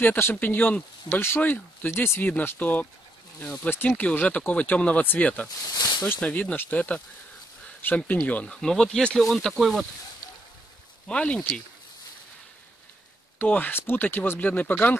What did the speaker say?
Если это шампиньон большой, то здесь видно, что пластинки уже такого темного цвета. Точно видно, что это шампиньон. Но вот если он такой вот маленький, то спутать его с бледной поганкой.